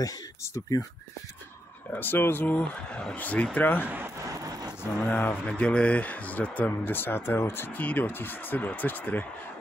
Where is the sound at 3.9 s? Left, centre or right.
Right.